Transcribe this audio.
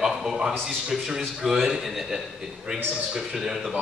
Obviously, Scripture is good, and it brings some Scripture there at the bottom.